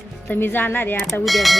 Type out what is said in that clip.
तर मी जाणार आहे आता उद्या.